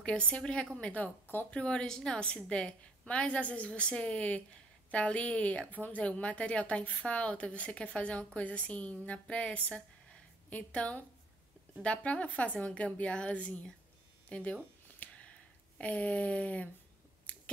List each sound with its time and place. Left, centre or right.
0.0 s a woman's voice: left
1.5 s a woman's voice: left
14.3 s a sound: left
15.8 s a woman's voice: left
17.3 s scissors: left